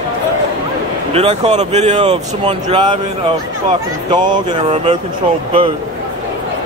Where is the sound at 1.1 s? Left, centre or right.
Right.